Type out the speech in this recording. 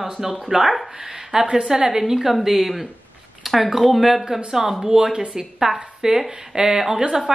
Dans une autre couleur. Après ça, elle avait mis comme un gros meuble comme ça en bois que c'est parfait. On risque de faire